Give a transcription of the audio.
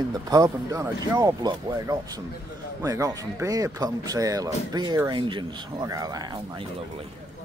In the pub and done a job, look. We got some beer pumps here, look, beer engines. Look at that, aren't they lovely?